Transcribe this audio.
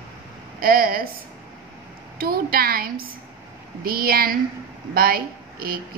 is 2 times dN by AQ.